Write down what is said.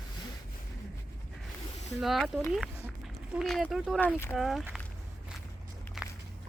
일로와, 또리. 또리는 똘똘하니까.